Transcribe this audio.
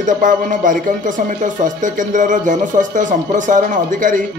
ପାବନ ବାରିକଙ୍କ ସମେତ ସ୍ୱାସ୍ଥ୍ୟ କେନ୍ଦ୍ରର ଜନସ୍ୱାସ୍ଥ୍ୟ ସମ୍ପ୍ରସାରଣ ଅଧିକାରୀ।